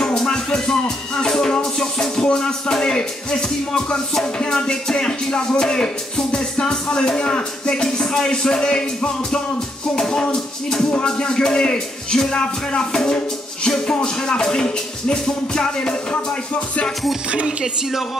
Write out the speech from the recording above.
Malfaisant, insolent sur son trône installé, estimant comme son bien des terres qu'il a volées. Son destin sera le mien, dès qu'il sera esseulé, il va entendre, comprendre, il pourra bien gueuler. Je laverai l'affront, je vengerai l'Afrique, les fonds de cale et le travail forcé à coups de fric. Et si l'Europe